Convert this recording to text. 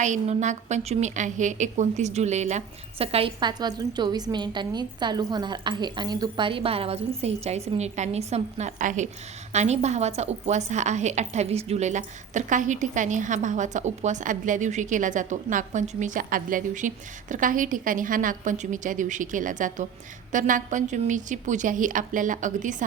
ताईंनो, नागपंचमी आहे 29 जुलैला सकाळी 5 वाजून 24 मिनिटांनी चालू होणार आहे आणि दुपारी 12 वाजून 46 मिनिटांनी संपणार आहे. आणि भावाचा उपवास हा आहे 28 जुलैला. तर काही ठिकाणी हा भावाचा उपवास आदल्या दिवशी केला जातो, नागपंचमीच्या आदल्या दिवशी, तर काही ठिकाणी हा नागपंचमीच्या दिवशी केला जातो. तर नागपंचमीची पूजा ही आपल्याला अगदी